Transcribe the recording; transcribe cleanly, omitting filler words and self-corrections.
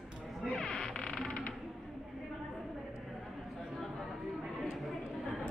Terima kasih.